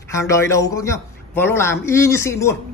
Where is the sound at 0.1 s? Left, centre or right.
Centre.